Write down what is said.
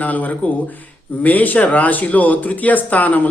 వరకు మేష రాశిలో తృతీయ స్థానంలో.